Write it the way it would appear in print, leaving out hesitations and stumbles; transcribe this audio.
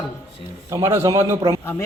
તમારા સમાજનો પ્રમુખ. અમે.